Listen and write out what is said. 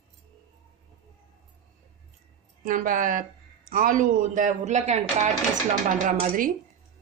நம்ம ஆலு இந்த உருளைக்கிழங்கு பேட்டிஸ்லாம் பண்ணுற மாதிரி.